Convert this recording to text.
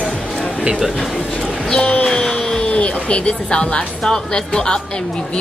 Tastes good. Yay! Okay, this is our last stop. Let's go up and review.